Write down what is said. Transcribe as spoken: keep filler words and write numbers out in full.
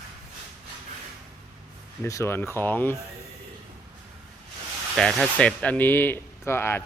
ในส่วนของ แต่ถ้าเสร็จอันนี้ก็อาจ